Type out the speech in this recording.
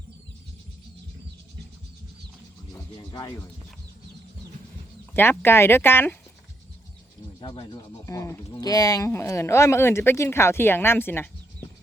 แกงไก่เลย จับไก่เด้อกัน จับไปด้วยเอามาขอ แกงมื้ออื่น โอ้ย มื้ออื่นสิไปกินข้าวเที่ยงนำสินะ